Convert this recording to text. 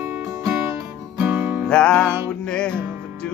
But I would never do.